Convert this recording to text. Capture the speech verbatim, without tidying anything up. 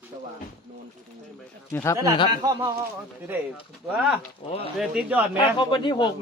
นี่ครับนี่ครับ ข้อมห้องจะได้ว้า โอ้ เดี๋ยวติดยอดแม่ ครบวันที่หก